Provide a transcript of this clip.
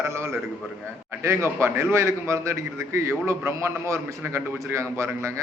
லெவல்ல இருக்கு பாருங்க. அடேங்கப்பா, நெல் வயலுக்கு மருந்து அடிக்கிறதுக்கு எவ்வளவு பிரம்மாண்டமா ஒரு மிஷினை கண்டுபிடிச்சிருக்காங்க பாருங்களாங்க.